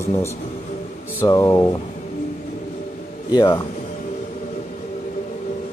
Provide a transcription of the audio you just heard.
Business. So, yeah.